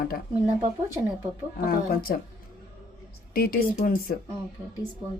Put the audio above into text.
మినపప్పు, శనగపప్పు. కొంచెం tea spoons. Okay, tea spoon.